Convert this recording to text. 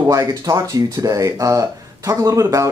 Why I get to talk to you today. Talk a little bit about